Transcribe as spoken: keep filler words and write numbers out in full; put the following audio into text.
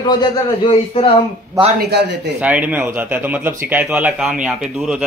हो जाता है जो इस तरह हम बाहर निकाल देते हैं, साइड में हो जाता है। तो मतलब शिकायत वाला काम यहाँ पे दूर हो जाता।